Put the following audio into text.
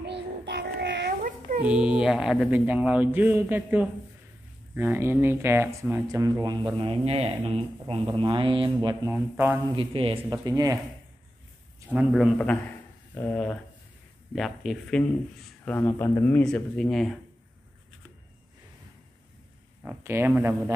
Bintang laut. Iya, ada bintang laut juga tuh. Nah, ini kayak semacam ruang bermainnya ya, emang ruang bermain buat nonton gitu ya sepertinya ya. Cuman belum pernah diaktifin selama pandemi sepertinya ya. Oke, mudah-mudahan.